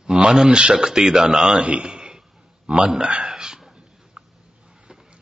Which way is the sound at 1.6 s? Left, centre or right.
Right.